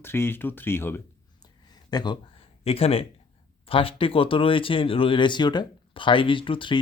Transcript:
3:3 হবে। দেখো, এখানে ফার্স্টে কত রয়েছে রেশিওটা? 5:3।